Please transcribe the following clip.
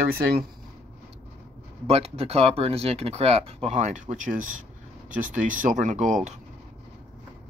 Everything but the copper and the zinc and the crap behind, which is just the silver and the gold.